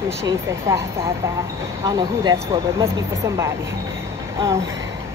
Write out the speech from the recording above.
Machine say 555. I don't know who that's for, but it must be for somebody.